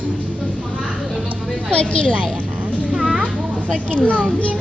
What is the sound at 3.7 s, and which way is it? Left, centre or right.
Speech, right.